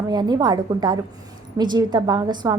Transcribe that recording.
సమయాన్ని వాడుకుంటారు. మీ జీవిత భాగస్వామి.